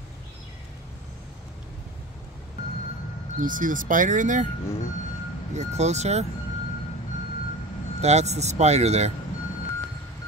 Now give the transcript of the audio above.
You see the spider in there? Mm-hmm. You get closer. That's the spider there.